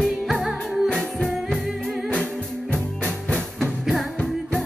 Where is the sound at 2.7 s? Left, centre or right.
Centre.